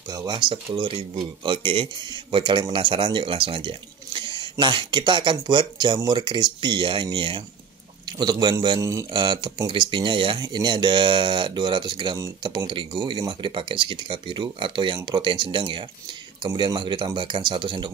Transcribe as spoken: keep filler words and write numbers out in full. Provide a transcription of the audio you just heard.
Bawah sepuluh ribu. Oke, buat kalian penasaran yuk langsung aja. Nah, kita akan buat jamur crispy ya ini ya. Untuk bahan-bahan uh, tepung crispy-nya ya, ini ada dua ratus gram tepung terigu, ini Mas Bri pakai segitiga biru atau yang protein sedang ya. Kemudian Mas Bri tambahkan satu sendok